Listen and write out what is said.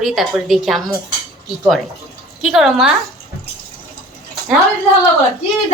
তারপরে দেখি আম্মু কি করে। কি করো মা? হ্যাঁ? কি?